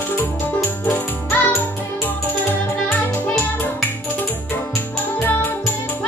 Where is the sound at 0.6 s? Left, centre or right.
Left.